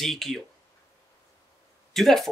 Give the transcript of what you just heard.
Ezekiel. Do that for